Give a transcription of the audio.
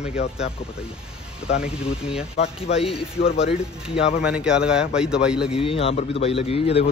में क्या होता है आपको पता ही है, बताने की जरूरत नहीं है। बाकी भाई if you are worried कि यहाँ पर मैंने क्या लगाया, भाई दवाई लगी हुई है, यहाँ पर भी दवाई लगी हुई है, ये देखो।